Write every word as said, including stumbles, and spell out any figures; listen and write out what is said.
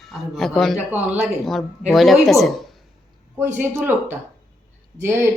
এখন আমার ভয় লাগতেছে। কইছে তো লোকটা যে।